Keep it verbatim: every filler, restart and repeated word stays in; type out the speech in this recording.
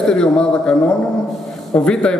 Δεύτερη ομάδα κανόνων, ο Β.